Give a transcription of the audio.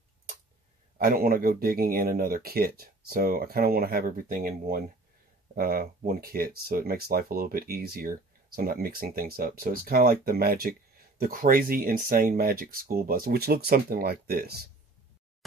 I don't want to go digging in another kit. So I kind of want to have everything in one kit, so it makes life a little bit easier, so I'm not mixing things up. So it's kind of like the crazy, insane Magic School Bus, which looks something like this.